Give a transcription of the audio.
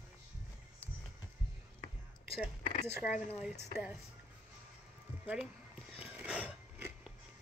So, describing it like it's death. Ready?